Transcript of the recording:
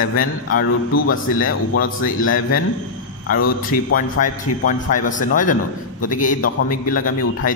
7 আৰু 2 বাচিলে, ওপৰত আছে 11 আৰু 3.5 3.5 আছে, নহয় জানো? গতিকে এই দশমিকবিলাক আমি উঠাই।